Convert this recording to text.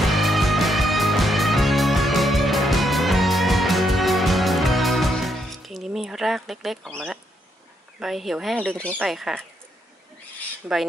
กิ่งนี้มีรากเล็กๆออกมาแล้ว ใบเหี่ยวแห้งดึงทิ้งไปค่ะ ใบ